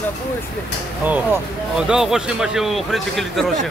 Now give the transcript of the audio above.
او دا غوښې مشې وخوري چې کلي ته راشي.